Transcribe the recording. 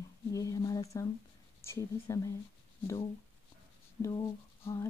ये है हमारा सम, 6 भी सम है, 2 2 8।